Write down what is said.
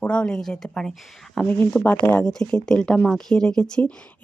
পোড়াও লেগে যেতে পারে। আমি কিন্তু পাতায় আগে থেকে তেলটা মাখিয়ে রেখেছি।